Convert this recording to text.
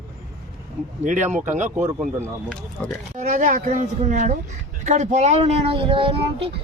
Media ముఖంగా కోరుకుంటున్నాము. రాజా ఆక్రమించుకున్నాడు. ఇక్కడ పొలాలు నేను 20 నుండి.